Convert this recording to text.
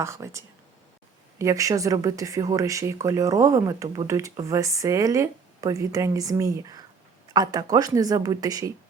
Захваті. Якщо зробити фігури ще й кольоровими, то будуть веселі повітряні змії. А також не забудьте ще й